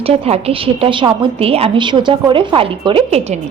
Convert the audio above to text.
থাকে সেটা সমেতই আমি সোজা করে ফালি করে কেটে নিচ্ছি।